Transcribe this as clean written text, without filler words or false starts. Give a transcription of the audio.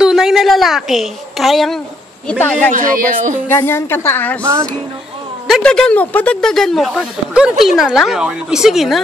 Tunay na lalaki, kayang itagay. Ganyan kataas. Dagdagan mo pa, dagdagan mo pa. Kunti na lang. Sige na.